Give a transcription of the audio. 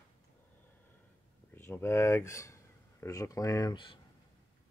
Original bags, original clams.